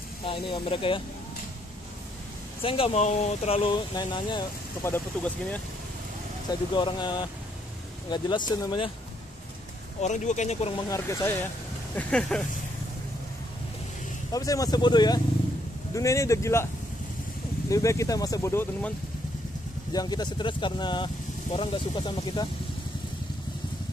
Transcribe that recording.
Nah, ini ya mereka ya. Saya nggak mau terlalu nanya-nanya kepada petugas gini ya. Saya juga orangnya nggak jelas sih namanya. Orang juga kayaknya kurang menghargai saya ya. Tapi saya masa bodoh ya. Dunia ini udah gila. Lebih baik kita masa bodoh, teman-teman. Jangan kita stres karena orang nggak suka sama kita.